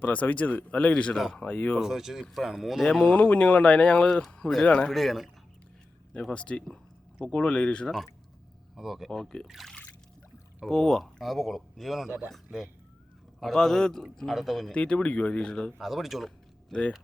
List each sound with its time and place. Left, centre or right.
0.0 s speech: centre
1.1 s speech: centre
1.4 s speech: centre
1.7 s speech: centre
3.1 s speech: centre
4.9 s speech: centre
6.3 s speech: centre
8.7 s speech: centre
14.7 s speech: centre
15.8 s speech: centre